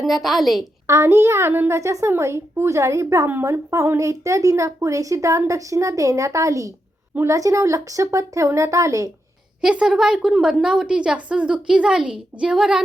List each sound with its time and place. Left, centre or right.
0.0 s a woman's voice: centre
0.9 s a woman's voice: right
9.6 s a woman's voice: centre